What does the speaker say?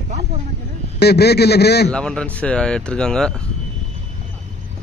Break இல்ல bro. 11 runs எடுத்திருக்காங்க.